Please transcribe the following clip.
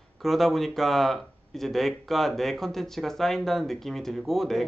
그러다 보니까 이제 내가 내 컨텐츠가 쌓인다는 느낌이 들고.